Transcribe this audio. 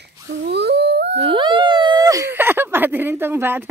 Pati rin tong bata.